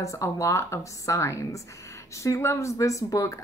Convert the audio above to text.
A lot of signs. She loves this book.